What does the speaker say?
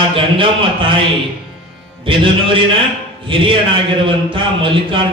ಗಂಗಮ್ಮ ತಾಯಿ ಬಿದನೂರಿನ ಹಿರಿಯನಾಗಿರುವಂಥ ಮಲ್ಲಿಕಾರ್ಜುನ.